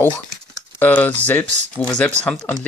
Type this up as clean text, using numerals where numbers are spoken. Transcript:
Auch selbst, wo wir selbst Hand anlegen.